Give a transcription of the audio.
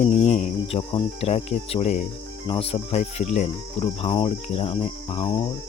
নিয়ে যখন ট্রাকে চড়ে নওশাদ ভাই ফিরলেন, পুরো ভাঁড় গ্রামে ভাঁড়।